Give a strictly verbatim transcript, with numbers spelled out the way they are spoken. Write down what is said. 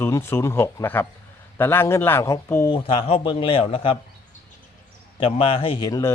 ศูนย์ศูนย์หก นะครับแต่ล่างเงินล่างของปูถ้าเฮาเบิ่งแล้วนะครับ จะมาให้เห็นเลย